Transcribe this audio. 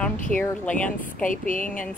Here landscaping and